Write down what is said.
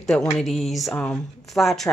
Picked up one of these fly trap.